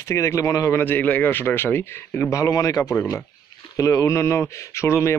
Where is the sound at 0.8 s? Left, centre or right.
Left.